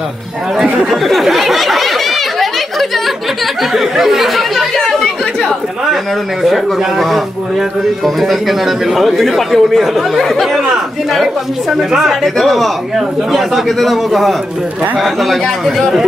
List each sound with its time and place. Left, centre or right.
0.8 s a man's voice: centre
3.9 s chatter: centre
6.4 s a man's voice: centre
11.7 s a man's voice: centre